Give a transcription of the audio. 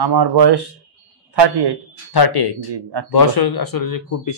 আমার বয়স 38। 38। জি, বয়স আসলে যে খুব বেশি।